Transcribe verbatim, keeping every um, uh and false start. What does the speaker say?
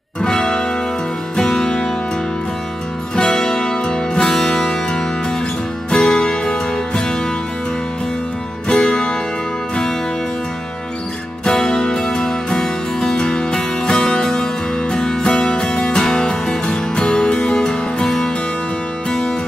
(no speech)